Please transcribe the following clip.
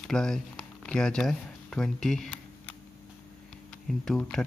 किया जाए 20 इंटू।